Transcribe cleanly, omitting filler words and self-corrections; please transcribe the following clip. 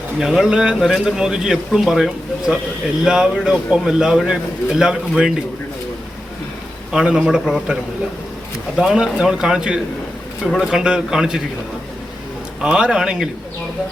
ഞങ്ങളുടെ നരേന്ദ്രമോദിജി എപ്പോഴും പറയും, എല്ലാവരുടെ ഒപ്പം എല്ലാവർക്കും വേണ്ടി ആണ് നമ്മുടെ പ്രവർത്തനമെല്ലാം. അതാണ് നമ്മൾ ഇവിടെ കണ്ട് കാണിച്ചിരിക്കുന്നത്. ആരാണെങ്കിലും.